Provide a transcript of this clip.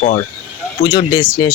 পর পুজোর ডেস্টিনেশন।